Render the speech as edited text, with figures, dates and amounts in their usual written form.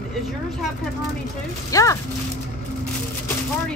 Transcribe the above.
Is yours have pepperoni too? Yeah. Party.